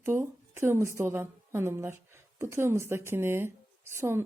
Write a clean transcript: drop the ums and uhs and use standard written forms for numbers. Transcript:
Bu tığımızda olan hanımlar. Bu tığımızdakini son.